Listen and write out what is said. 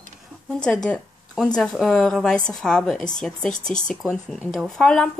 Unsere weiße Farbe ist jetzt 60 Sekunden in der UV-Lampe.